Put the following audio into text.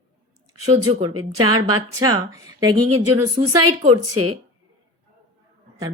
সহ্য করবে? যার বাচ্চা র্যাগিংয়ের জন্য সুসাইড করছে, তার।